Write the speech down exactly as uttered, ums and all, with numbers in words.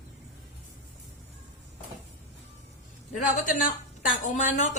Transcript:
เดี๋ยวเราก็จะตักออกมาเนาะ